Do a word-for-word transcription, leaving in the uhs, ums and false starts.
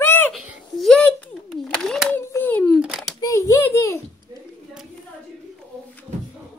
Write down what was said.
Ve yedi, yenildim. Ve yedi.